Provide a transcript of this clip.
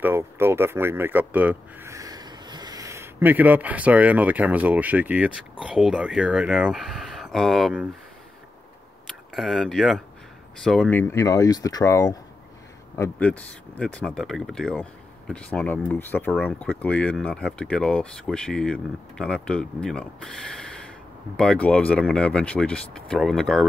They'll definitely make it up. Sorry, I know the camera's a little shaky. It's cold out here right now. And yeah, so I mean, you know, I use the trowel. It's not that big of a deal. I just want to move stuff around quickly and not have to get all squishy and not have to, you know, buy gloves that I'm going to eventually just throw in the garbage.